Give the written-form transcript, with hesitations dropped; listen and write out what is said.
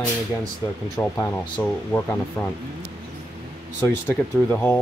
Against the control panel, so work on the front. So you stick it through the hole.